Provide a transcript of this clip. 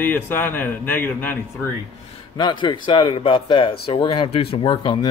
Cyanide at negative 93. Not too excited about that, so we're gonna have to do some work on this.